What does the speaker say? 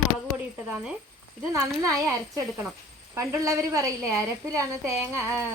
മുളക് പൊടി ഇട്ടതാണ്. ഇത് നന്നായി അരച്ചെടുക്കണം. പണ്ടുള്ളവർ പറയില്ലേ, അരപ്പിലാണ് തേങ്ങ.